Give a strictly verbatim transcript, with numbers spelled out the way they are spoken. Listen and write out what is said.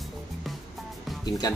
กินกัน